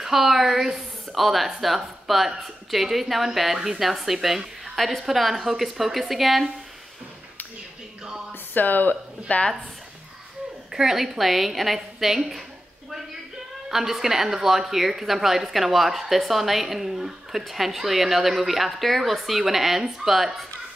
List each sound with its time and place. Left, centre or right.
0.0 s speech: centre
8.5 s speech: left
10.7 s speech: centre
13.7 s speech: centre